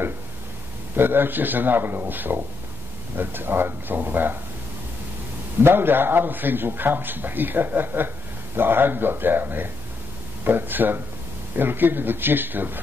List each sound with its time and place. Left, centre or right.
0.9 s a man's voice: right
5.6 s a man's voice: right